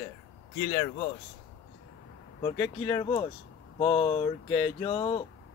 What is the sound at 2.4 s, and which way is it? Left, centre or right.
Speech, centre.